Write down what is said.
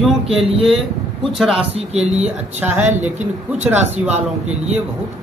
के लिए कुछ राशि के लिए अच्छा है, लेकिन कुछ राशि वालों के लिए बहुत।